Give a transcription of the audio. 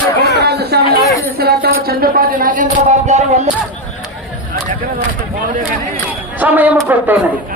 పోతరాజు స్వామి ఆశీస్సులతో చందుపాటి నాగేంద్ర బాబు గారు. సమయం పూర్తయినది.